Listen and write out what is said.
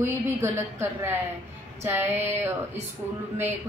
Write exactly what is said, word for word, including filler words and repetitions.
कोई भी गलत कर रहा है, चाहे स्कूल में।